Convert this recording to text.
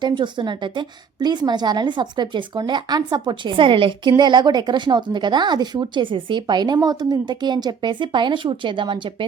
Time చూస్తున్నట్టయితే please మన ఛానల్ని సబ్స్క్రైబ్ చేసుకోండి అండ్ సపోర్ట్ చేయండి. సరేలే, కింద ఎలాగో డెకరేషన్ అవుతుంది కదా, అది షూట్ చేసేసి పైన ఏమవుతుంది ఇంతకీ అని చెప్పేసి పైన షూట్ చేద్దామని చెప్పేసి.